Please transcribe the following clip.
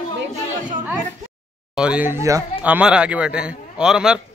और ये भैया अमर आगे बैठे हैं। और अमर?